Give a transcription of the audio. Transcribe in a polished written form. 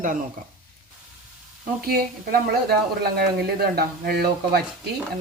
എന്താ നോക്കാം. നോക്കിയേ, ഇപ്പം നമ്മൾ ഇതാ ഉരുളൻകിഴങ്ങിൽ ഇത് കണ്ടോ, വെള്ളമൊക്കെ വറ്റി.